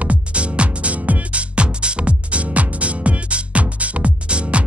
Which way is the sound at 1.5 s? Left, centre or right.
Right.